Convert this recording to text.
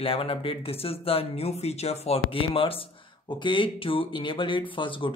11 update. This is the new feature for gamers. Okay, to enable it, first go